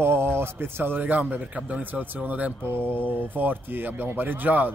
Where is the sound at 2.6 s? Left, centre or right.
Right.